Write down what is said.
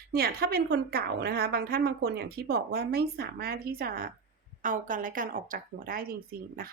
เนี่ยถ้าเป็นคนเก่านะคะ บางท่านบางคนอย่างที่บอกว่าไม่สามารถที่จะเอากันและกันออกจากหัวได้จริงๆนะคะ